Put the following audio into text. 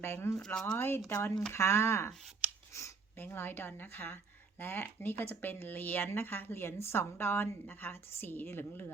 แบงค์100ดอลค่ะ แบงค์100ดอลนะคะ และนี่ก็จะเป็นเหรียญนะคะ เหรียญ2ดอลนะคะ สีเหลืองๆ